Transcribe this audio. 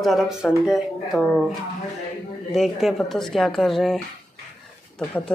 ज़्यादा पसंद है। तो देखते हैं पतरस क्या कर रहे हैं। तो पतरस।